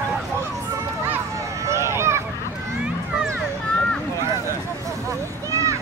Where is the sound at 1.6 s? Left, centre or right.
Right.